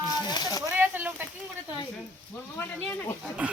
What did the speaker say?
ধরে আছে লোকটা, কি করে তো মোবাইলটা নিয়ে না।